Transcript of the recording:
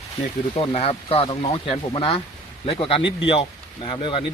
นี่คือดูต้นนะครับ ก็น้องๆแขนผมนะ เล็กกว่ากันนิดเดียวนะครับเล็กกว่ากันนิด